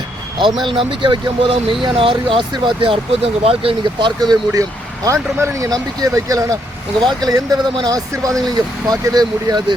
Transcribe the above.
அவர் மேலே நம்பிக்கை வைக்கும் போது மெய்யான ஆசீர்வாதத்தை அற்புதம் உங்கள் வாழ்க்கையில நீங்கள் பார்க்கவே முடியும். ஆண்டவர் மேலே நீங்கள் நம்பிக்கையை வைக்கலைன்னா உங்கள் வாழ்க்கையில் எந்த விதமான ஆசீர்வாதங்களையும் நீங்கள் பார்க்கவே முடியாது.